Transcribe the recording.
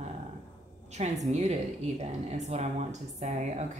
Transmuted even is what I want to say.